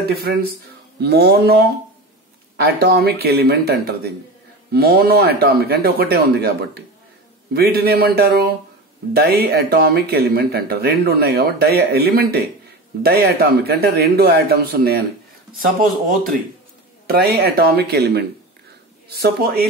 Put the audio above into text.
Difference? Mono atomic element అంటారు దీన్ని. Mono atomic అంటే ఒకటే ఉంది కాబట్టి. వీటిని ఏమంటారు? Die atomic element అంటారు. రెండు ఉన్నాయి కాబట్టి డై ఎలిమెంటే, డై అటామిక్ అంటే రెండు ఆటమ్స్ ఉన్నాయని. Suppose O3 tri atomic element. Suppose.